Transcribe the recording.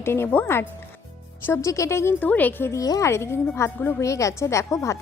নেব। আর সবজি কেটে কিন্তু রেখে দিয়ে, আর এদিকে কিন্তু ভাতগুলো হয়ে গেছে। দেখো ভাত।